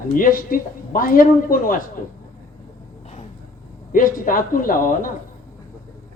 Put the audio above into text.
आणि एसटीत बाहेरून कोण वाचतो? एसटीत आतून लावावं ना.